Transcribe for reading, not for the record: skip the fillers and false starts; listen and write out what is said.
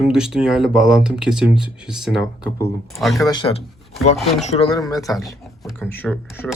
Tüm dış dünyayla bağlantım kesilmiş hissine kapıldım. Arkadaşlar, kulaklığın şuraları metal. Bakın şurası.